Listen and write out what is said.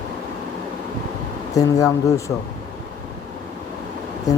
3 গ্রাম 200, 3।